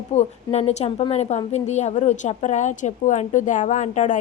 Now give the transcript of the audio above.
చెప్పు, నన్ను చంపమని పంపింది ఎవరు చెప్పరా చెప్పు అంటూ దేవా అంటాడు.